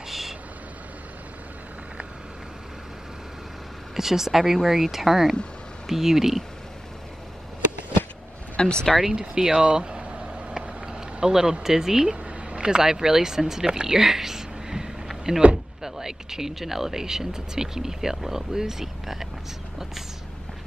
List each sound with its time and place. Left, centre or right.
3.9 s speech: centre
8.6 s speech: left
8.9 s speech: centre
9.8 s vehicle: right
10.5 s a sound: right
11.6 s speech: centre
12.1 s speech: right
14.0 s a sound: centre
15.3 s speech: centre